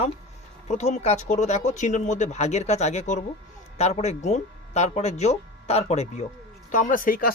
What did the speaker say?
প্রথম কাজ করবো, দেখো চিহ্নের মধ্যে ভাগের কাজ আগে করব, তারপরে গুণ, তারপরে যোগ, তারপরে বিয়োগ। তো আমরা সেই কাজ।